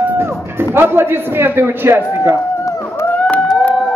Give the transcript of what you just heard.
Аплодисменты участникам!